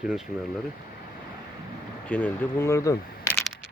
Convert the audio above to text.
Deniz kenarları genelde bunlardan.